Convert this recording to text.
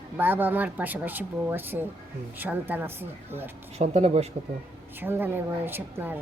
বাবা মার পাশাপাশি বউ আছে, সন্তান আছে, এই আর কি। সন্তানের বয়স কত? সন্তানের বয়স আপনার।